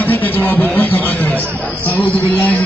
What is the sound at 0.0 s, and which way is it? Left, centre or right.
Speech, left.